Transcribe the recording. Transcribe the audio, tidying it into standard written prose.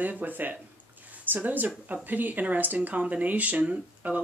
Live with it. So those are a pretty interesting combination of a